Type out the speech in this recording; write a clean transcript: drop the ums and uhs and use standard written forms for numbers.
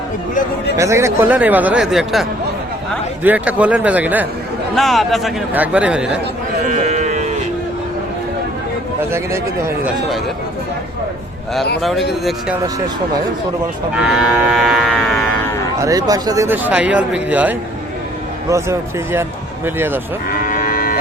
বেচা কিনা করলেন এই বাজারে? দুই একটা করলেন বেচা কিনা? না, বেচা কিনা একবারই হয়নি না, বেচা কিনা কিন্তু হয়নি দর্শক ভাইদের। আর মোটামুটি কিন্তু দেখছি আমরা শেষ সময় ছোট বড় সব মিলিয়ে। আর এই পাশটা কিন্তু শাহিওয়াল বিক্রি হয়, ক্রস এবং ফ্রিজিয়ান মিলিয়ে দর্শক।